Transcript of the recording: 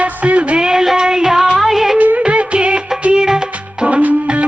அரசு வேலையா என்று கேட்கிற பொண்ணு.